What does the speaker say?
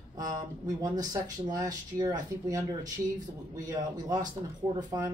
We won the section last year. I think we underachieved. We lost in the quarterfinals.